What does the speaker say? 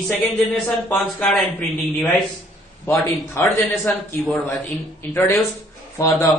Second generation, punch card and printing device. But in third generation, keyboard was introduced for the